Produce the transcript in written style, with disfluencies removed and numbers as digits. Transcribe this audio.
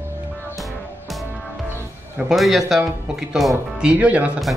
El pollo ya está un poquito tibio, ya no está tan